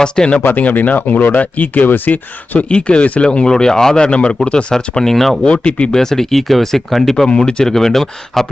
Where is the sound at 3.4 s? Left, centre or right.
Centre.